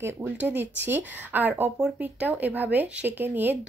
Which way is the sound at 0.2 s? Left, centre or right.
Right.